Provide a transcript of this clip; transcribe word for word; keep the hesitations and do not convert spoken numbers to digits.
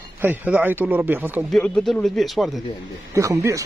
هاي هذا عيطوا له ربي يحفظكم. تبيع وتبدل ولا تبيع سوارد؟ نبيع نبيع. قال لكم بيع.